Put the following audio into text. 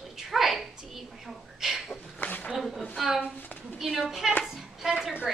Tried to eat my homework. You know, pets are great.